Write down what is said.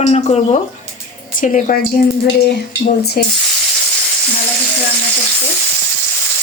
রান্না করব। ছেলে কয়েকদিন ধরে বলছে ভালো কিছু রান্না করতে।